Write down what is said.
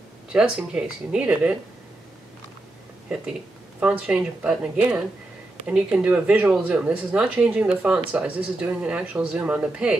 Just in case you needed it, hit the fonts change button again, and you can do a visual zoom. This is not changing the font size, this is doing an actual zoom on the page.